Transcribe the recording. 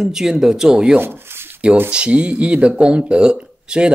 君的作用，有奇异的功德。虽然。